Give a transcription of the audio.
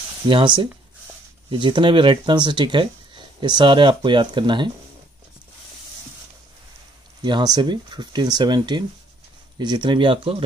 यहाँ से ये जितने भी रेड पेन से टिक है ये सारे आपको याद करना है। यहाँ से भी 15, 17, ये जितने भी आपको।